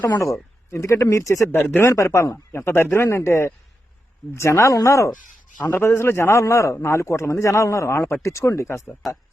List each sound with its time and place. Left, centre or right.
0.7 s a man's voice: left
1.5 s speech: left
1.8 s a man's voice: left
5.6 s a man's voice: left